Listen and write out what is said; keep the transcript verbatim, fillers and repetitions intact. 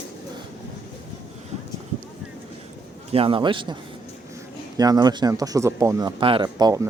П'яна вишня. П'яна вишня не то, що заповнена, переповнена.